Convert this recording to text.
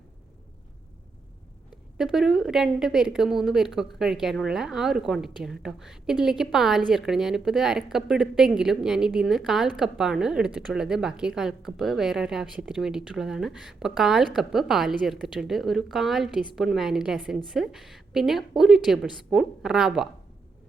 ഇതിപ്പോൾ ഒരു 2 പേർക്ക് 3 പേർക്കൊക്കെ കഴിക്കാനുള്ള ആ ഒരു ക്വാണ്ടിറ്റിയാണ് കേട്ടോ. ഇതിലേക്ക് പാല് ചേർക്കണം. ഞാനിപ്പോൾ ഇത് അരക്കപ്പ് എടുത്തെങ്കിലും ഞാൻ ഇതിൽ നിന്ന് കാൽ കപ്പാണ് എടുത്തിട്ടുള്ളത്. ബാക്കി കാൽ കപ്പ് വേറെ ഒരു ആവശ്യത്തിന് വേണ്ടിയിട്ടുള്ളതാണ്. അപ്പോൾ കാൽ കപ്പ് പാല് ചേർത്തിട്ടുണ്ട്. ഒരു കാൽ teaspoon vanilla essence, പിന്നെ 1 ടേബിൾ സ്പൂൺ റവ.